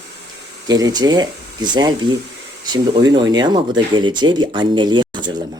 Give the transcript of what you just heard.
Geleceğe güzel bir, şimdi oyun oynuyor ama bu da geleceğe bir anneliğe hazırlamak.